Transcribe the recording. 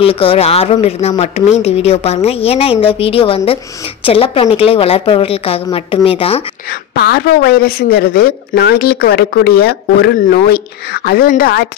உங்களுக்கு ஒரு ஆர்வம் இருந்தால் மட்டுமே இந்த வீடியோ பாருங்கள். ஏன்னா இந்த வீடியோ வந்து செல்லப்பிராணிகளை வளர்ப்பவர்களுக்காக மட்டுமே தான். பார்வோ வைரஸுங்கிறது நாய்களுக்கு வரக்கூடிய ஒரு நோய். அது வந்து